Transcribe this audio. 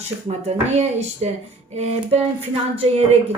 Çıkmadı? Niye işte ben filanca yere gittim.